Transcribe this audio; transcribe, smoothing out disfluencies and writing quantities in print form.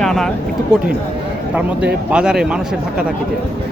আনা একটু কঠিন, তার মধ্যে বাজারে মানুষের ধাক্কাধাক্কিতে।